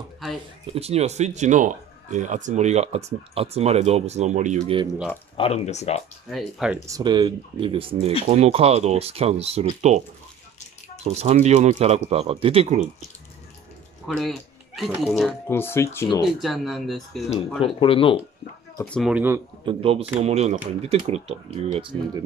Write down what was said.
はい。うちにはスイッチの、あつ森が集まれ動物の森いうゲームがあるんですが、はい。はい、それでですね、このカードをスキャンすると、そのサンリオのキャラクターが出てくる。これ、キティちゃん。このスイッチの、キティちゃんなんですけど、うん、これの、あつ森の動物の森の中に出てくるというやつなんで。